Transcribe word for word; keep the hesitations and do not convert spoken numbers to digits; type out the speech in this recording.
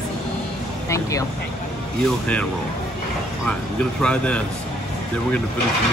Thank you. Eel hand roll. All right, we're gonna try this. Then we're gonna finish the